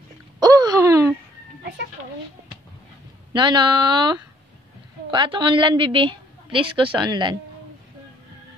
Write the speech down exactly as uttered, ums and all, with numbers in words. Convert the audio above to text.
Oh. No, no. Kuha atong unlan, bibi. Please ko sa unlan.